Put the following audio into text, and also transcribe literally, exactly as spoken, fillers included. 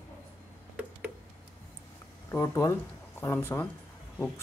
Row twelve, column seven, books.